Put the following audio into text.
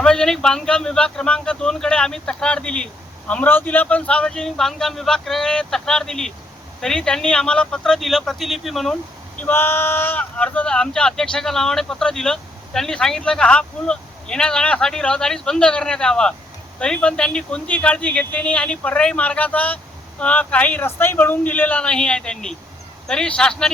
सार्वजनिक बांधकाम विभाग क्रमांक 2 कडे आम्ही तक्रार दिली. अमरावतीला पण सार्वजनिक बांधकाम विभागकडे तक्रार दिली, तरी त्यांनी आम्हाला पत्र दिलं प्रतिलिपी म्हणून की बा अर्ज आमच्या अध्यक्षाच्या नावाने पत्र दिलं. त्यांनी सांगितलं की हा पूल येण्या जाण्यासाठी रहदारीच बंद करण्यात यावा. तरी पण त्यांनी कोणतीही काळजी घेतली नाही आणि पर्यायी मार्गाचा काही रस्ताही बनवून दिलेला नाही आहे त्यांनी. तरी शासनाने.